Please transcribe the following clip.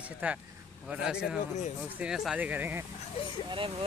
था और उसी में शादी करेंगे। अरे।